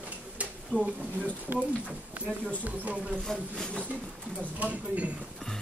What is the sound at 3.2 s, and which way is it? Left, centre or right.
Speech, centre.